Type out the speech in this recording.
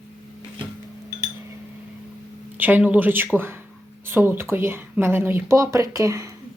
Чайну ложечку солодкої меленої паприки.